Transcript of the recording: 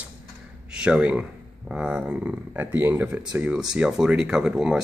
showing at the end of it. So you will see I've already covered all my